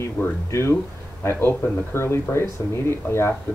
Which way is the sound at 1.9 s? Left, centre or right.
Left.